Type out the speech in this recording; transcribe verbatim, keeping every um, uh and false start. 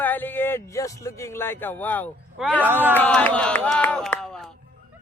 Alligator just looking like a wow. Wow.